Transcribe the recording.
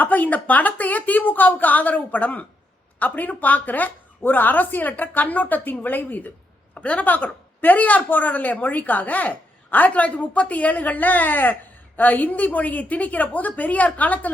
அப்ப இந்த படத்தையே திமுகவுக்கு ஆதரவு படம் அப்படின்னு பாக்குற ஒரு அரசியலற்ற கண்ணோட்டத்தின் விளைவு இது. அப்படிதானே பார்க்கணும். பெரியார் போராடலைய மொழிக்காக 1937கள்ல இந்தி மொழியை திணிக்கிற போது பெரியார் களத்துல